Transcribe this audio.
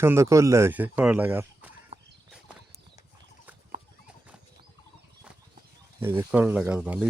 সুন্দর করলে হয়েছে করলা গাছ। এই যে করলা গাছ ভালোই।